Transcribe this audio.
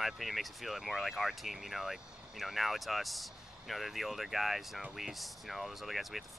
My opinion, makes it feel more like our team, now it's us, they're the older guys, Least, all those other guys we have to